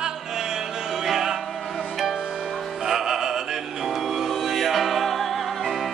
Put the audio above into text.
Hallelujah. Hallelujah.